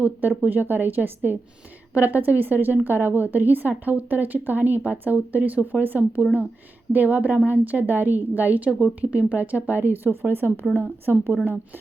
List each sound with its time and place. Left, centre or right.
0.0 s a woman's voice: right